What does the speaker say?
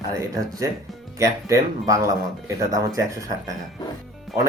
আর এটা হচ্ছে ক্যাপ্টেন বাংলা মদ, এটার দাম হচ্ছে 160 টাকা। অনেক।